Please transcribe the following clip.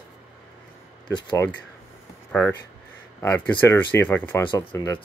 This plug part. I've considered seeing if I can find something that